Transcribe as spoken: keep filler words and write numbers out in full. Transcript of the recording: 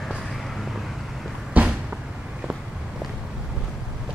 (no speech)